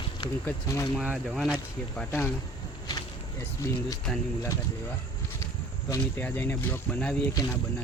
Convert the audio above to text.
ટૂંક જ સમયમાં જવાના જ છીએ પાટણ એસબી હિન્દુસ્તાનની મુલાકાત લેવા. તો અમે ત્યાં જઈને બ્લોગ બનાવીએ કે ના બનાવીએ.